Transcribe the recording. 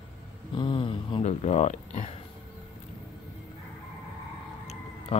Không được rồi.